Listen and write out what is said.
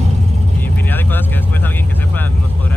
Y infinidad de cosas que después alguien que sepa nos podrá.